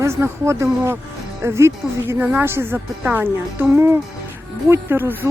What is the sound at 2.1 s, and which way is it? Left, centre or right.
A woman's voice, right.